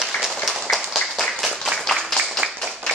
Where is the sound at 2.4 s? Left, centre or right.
Right.